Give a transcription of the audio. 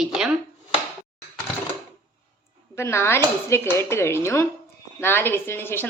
ഇപ്പം 4 വിസിൽ കേട്ട് കഴിഞ്ഞു. 4 വിസിലിന് ശേഷം.